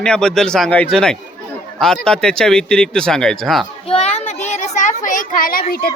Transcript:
खाण्याबद्दल सांगायचं नाही आता, त्याच्या व्यतिरिक्त सांगायचं. हां. हिवाळ्यामध्ये रसाळ फळे खायला भेटत.